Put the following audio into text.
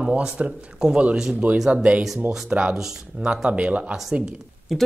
Amostra com valores de 2 a 10 mostrados na tabela a seguir. Então,